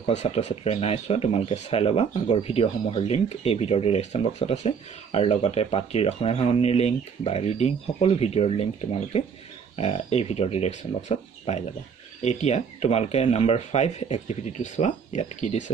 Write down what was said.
যিসকল ছাত্ৰ ছাত্ৰীয়ে নাই চোৱা, তোমালোকে চাই ল'বা। আগৰ ভিডিঅ'সমূহৰ লিংক এই ভিডিঅ'ৰ ডিছক্ৰিপশ্যন বক্সত আছে আৰু লগতে পাঠটিৰ অসমীয়া ভাঙনিৰ লিংক বা ৰিডিং, সকলো ভিডিঅ'ৰ লিংক তোমালোকে এই ভিডিঅ'ৰ ডিছক্ৰিপশ্যন বক্সত পাই যাবা। এতিয়া তোমালোকে নাম্বাৰ 5 এক্টিভিটিটো চোৱা। ইয়াত কি দিছে?